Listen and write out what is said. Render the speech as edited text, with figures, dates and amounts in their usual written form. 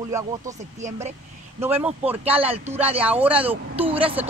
Julio, agosto, septiembre. No vemos por qué a la altura de ahora, de octubre, se